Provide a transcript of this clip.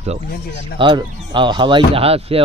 तो और हवाई जहाज से।